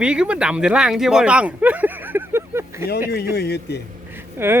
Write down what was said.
ปีคือมันดำจะล่างเที่ยว บ่ต้อง เหนียวยุ่ยยุ่ยอยู่ติ เอ